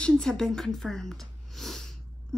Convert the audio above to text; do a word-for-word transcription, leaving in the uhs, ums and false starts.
Have been confirmed.